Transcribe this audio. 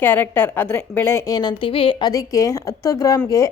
Character, ಆದರೆ ಬೆಳೆ ಏನಂತೀವಿ ಅದಕ್ಕೆ 10 ಗ್ರಾಮ್ಗೆ.